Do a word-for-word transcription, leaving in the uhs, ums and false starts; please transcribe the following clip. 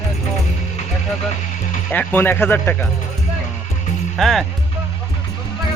এক মন এক হাজার টাকা। হ্যাঁ।